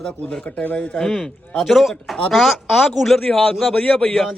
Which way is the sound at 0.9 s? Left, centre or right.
Centre.